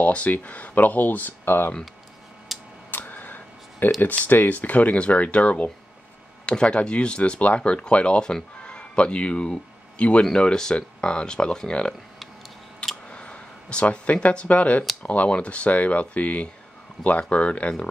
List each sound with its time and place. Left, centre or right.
0.0 s speech: left
2.5 s a sound: centre
2.9 s a sound: left
4.1 s speech: left
10.2 s speech: centre
13.1 s speech: centre